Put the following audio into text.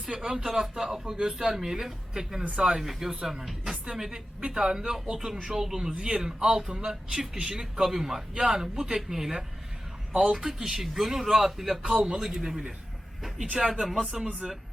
Ön tarafta Apo göstermeyelim. Teknenin sahibi göstermemizi istemedi. Bir tane de oturmuş olduğumuz yerin altında çift kişilik kabin var. Yani bu tekneyle 6 kişi gönül rahatlığıyla kalmalı gidebilir. İçeride masamızı,